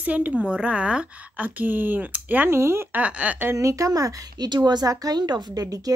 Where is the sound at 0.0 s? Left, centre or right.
Right.